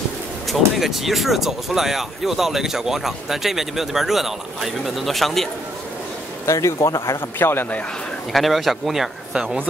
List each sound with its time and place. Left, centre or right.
0.5 s speech: centre
6.4 s a man's voice: left
7.2 s a man's voice: left
8.3 s speech: centre